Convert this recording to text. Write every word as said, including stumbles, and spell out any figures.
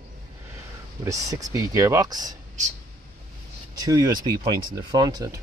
With a six-speed gearbox, two U S B points in the front and